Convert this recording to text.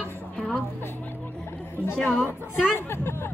好，等一下哦，3。